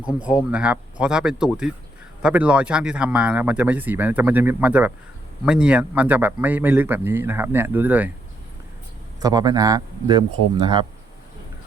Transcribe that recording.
คมๆนะครับ เพราะถ้าเป็นตูดที่ถ้าเป็นรอยช่างที่ทำมานะมันจะไม่ใช่สีแบบนี้มันจะแบบไม่เนียนมันจะแบบไม่ลึกแบบนี้นะครับ เนี่ยดูได้เลย สปอร์ตเป็นอาร์คเดิมคมนะครับ